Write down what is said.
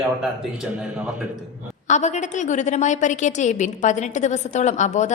അവരുടെ അടുത്തേക്ക് ചെന്നായിരുന്നു അവരുടെ അടുത്ത്. അപകടത്തിൽ ഗുരുതരമായി പരിക്കേറ്റ എബിൻ 18 ദിവസത്തോളം.